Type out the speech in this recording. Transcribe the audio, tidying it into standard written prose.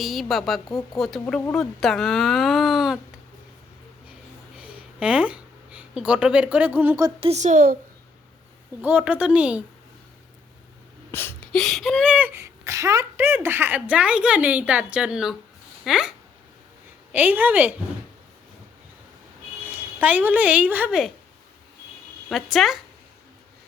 এই বাবা গো, কত বড় বড় দাঁত! হ্যাঁ, গোটো বের করে ঘুম করতেছো, গোটো তো নেই। খাটে জায়গা নেই তার জন্য। হ্যাঁ, এইভাবে, তাই বলে এইভাবে বাচ্চা।